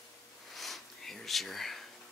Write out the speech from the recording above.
Here's your